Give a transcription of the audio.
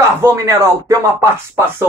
Carvão mineral tem uma participação